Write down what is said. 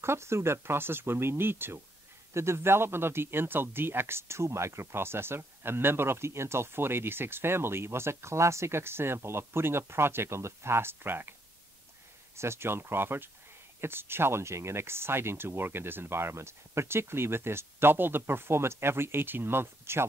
Cut through that process when we need to. The development of the Intel DX2 microprocessor, a member of the Intel 486 family, was a classic example of putting a project on the fast track. Says John Crawford, it's challenging and exciting to work in this environment, particularly with this double the performance every 18-month challenge.